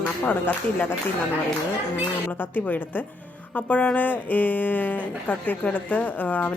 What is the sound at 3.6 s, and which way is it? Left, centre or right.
Speech, left.